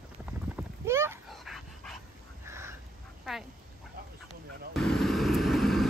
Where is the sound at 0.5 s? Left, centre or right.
Centre.